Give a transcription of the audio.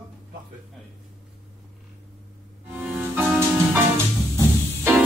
Parfait. Allez.